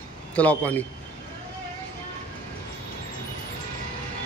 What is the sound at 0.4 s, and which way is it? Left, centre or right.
Speech, centre.